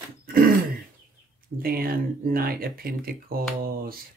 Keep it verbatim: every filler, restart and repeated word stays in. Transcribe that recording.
Then Knight of Pentacles.